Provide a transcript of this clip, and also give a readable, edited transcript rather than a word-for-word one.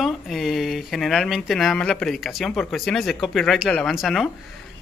Generalmente nada más la predicación, por cuestiones de copyright la alabanza no.